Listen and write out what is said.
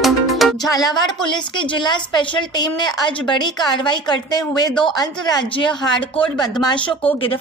Jhalawar police की जिला special team ने आज बड़ी कार्रवाई करते हुए दो अंतर्राज्यीय हार्डकोर बदमाशों को गिरफ्तार।